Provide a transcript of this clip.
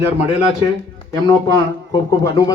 મળેલા છે, એમનો પણ ખૂબ ખૂબ અનુમોદન.